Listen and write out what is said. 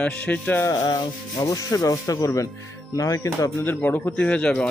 সেটা অবশ্যই ব্যবস্থা করবেন, না হয় কিন্তু আপনাদের বড় ক্ষতি হয়ে যাবে।